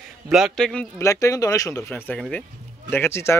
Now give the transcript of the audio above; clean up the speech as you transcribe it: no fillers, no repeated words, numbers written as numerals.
ব্ল্যাকটা কিন্তু অনেক সুন্দর ফ্রেন্ডস, দেখেন এই যে দেখাচ্ছি।